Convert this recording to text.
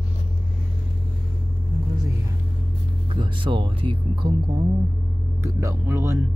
Không có gì à. Cửa sổ thì cũng không có tự động luôn.